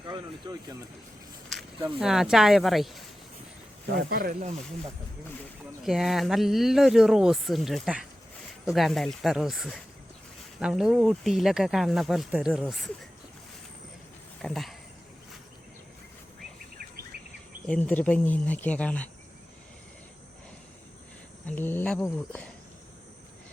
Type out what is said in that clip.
അവനോട് ചോദിക്കാൻ. ആ, ചായ പറ. നല്ലൊരു റോസ് ഉണ്ട് കേട്ടാ, ഉഗാണ്ടയിലത്തെ റോസ്. നമ്മൾ ഊട്ടിയിലൊക്കെ കാണുന്ന പോലത്തെ ഒരു റോസ് കണ്ട, എന്തൊരു ഭംഗിന്നൊക്കെയാ കാണാൻ. നല്ല പൂവ്.